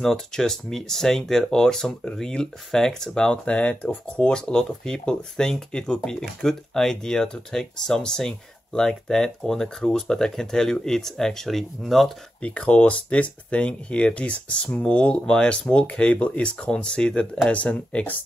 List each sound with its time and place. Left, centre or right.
0.0 s speech: centre
12.4 s speech: left